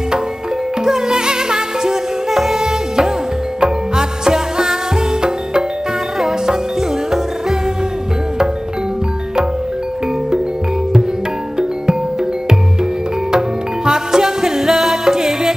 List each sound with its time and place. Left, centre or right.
0.8 s music: centre
2.3 s music: centre
3.6 s music: right
11.5 s music: right
13.8 s music: centre